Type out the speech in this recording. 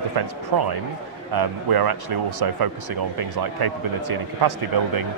Defence Prime, we are actually also focusing on things like capability and capacity building.